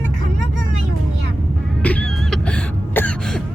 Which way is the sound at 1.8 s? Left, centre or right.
Centre.